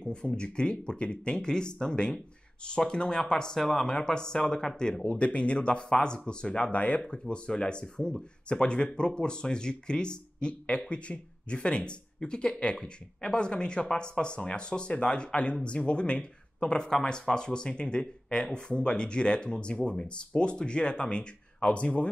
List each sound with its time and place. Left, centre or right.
0.1 s speech: left
5.1 s speech: left